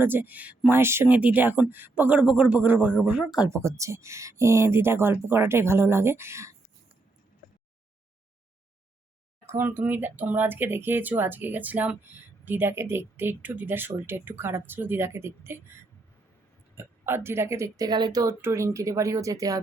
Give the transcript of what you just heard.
যে মায়ের সঙ্গে দিদা এখন বকর বকর বকর বকর বকর গল্প করছে। দিদা গল্প করাটাই ভালো লাগে। এখন তোমরা আজকে দেখেইছো, আজকে গেছিলাম দিদাকে দেখতে, একটু দিদার শরীরটা একটু খারাপ ছিল, দিদাকে দেখতে। আর দিদাকে দেখতে গেলে তো একটু রিঙ্কিদের বাড়িও যেতে হবে।